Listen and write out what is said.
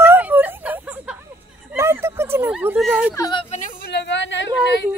नहीं तो कुछ नहीं बोलो। हम अपने बुलगा नहीं बनाई।